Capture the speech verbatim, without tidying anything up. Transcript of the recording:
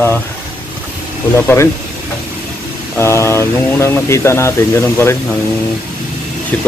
Uh, wala pa rin. Uh, nung unang nakita natin, ganun pa rin ang sitwasyon.